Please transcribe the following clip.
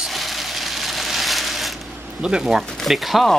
A little bit more, because